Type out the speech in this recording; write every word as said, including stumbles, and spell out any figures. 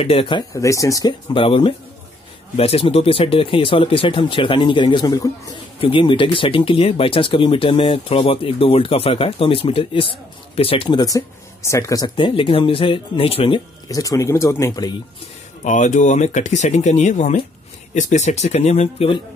दे रखा है रेजिस्टेंस के बराबर में। वैसे इसमें दो पेसेट दे रखे हैं, इस वाला पेसेट हम छेड़खानी नहीं करेंगे इसमें बिल्कुल, क्योंकि मीटर की सेटिंग के लिए बाई चांस कभी मीटर में थोड़ा बहुत एक दो वोल्ट का फर्क आए तो हम इस मीटर इस पेसेट की मदद से सेट कर सकते हैं, लेकिन हम इसे नहीं छुएंगे, इसे छूने की हमें जरूरत नहीं पड़ेगी। और जो हमें कट की सेटिंग करनी है वो हमें इस पेसेट से करनी है। हमें केवल।